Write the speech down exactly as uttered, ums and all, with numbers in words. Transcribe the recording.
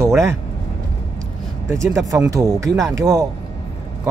Thủ đấy, diễn tập phòng thủ cứu nạn cứu hộ.